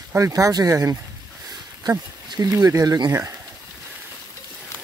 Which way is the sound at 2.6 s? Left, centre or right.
Right.